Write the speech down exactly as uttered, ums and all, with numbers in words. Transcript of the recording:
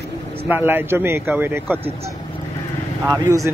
It's not like Jamaica where they cut it um, using.